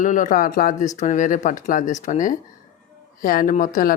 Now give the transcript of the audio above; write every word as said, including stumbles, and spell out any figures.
Cloth తీసుకొని, వేరే పట్టు క్లాత్ తీసుకొని హ్యాండ్ మొత్తం ఇలా.